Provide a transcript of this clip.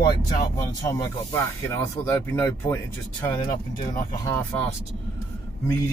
Wiped out by the time I got back, you know. I thought there'd be no point in just turning up and doing like a half-assed medium.